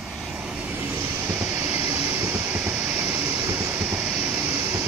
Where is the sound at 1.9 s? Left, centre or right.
Right.